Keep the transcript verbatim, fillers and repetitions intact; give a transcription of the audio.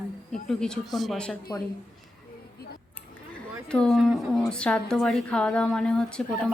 একটু কিছুক্ষণ বসার পরেই। তো শ্রাদ্ধ বাড়ি খাওয়া দাওয়া মানে হচ্ছে প্রথম।